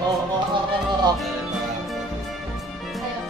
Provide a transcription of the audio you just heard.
Ayo.